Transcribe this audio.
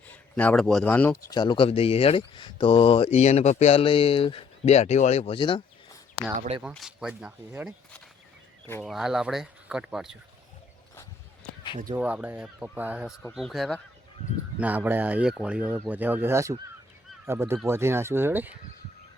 ને આપણે બોધવાનું ચાલુ કરી દઈએ હેડી. તો એ અને પપ્પી હાલ બે અઢી વાળી પહોંચી હતા ને આપણે પણ પહોંચ નાખીએ હેડી. તો હાલ આપણે કટ પાડશું. જો આપણે પપ્પા હસકો પૂંખ્યા હતા ને આપણે આ એક વાળી હવે પહોંચ્યા વગર સાચું આ બધું પહોંચી નાખ્યું હેડી.